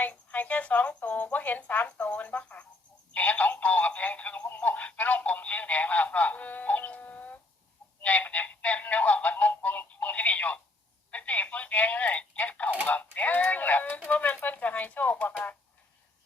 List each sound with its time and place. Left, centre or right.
0.0 s speech: left
3.2 s telephone: left
8.0 s synthetic singing: left
11.1 s telephone: left
12.8 s a sound: left
14.1 s pigeon: left